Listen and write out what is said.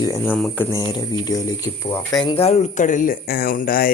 നമുക്ക് നേരെ വീഡിയോയിലേക്ക് പോവാം. ബംഗാൾ ഉൾക്കടലിൽ ഉണ്ടായ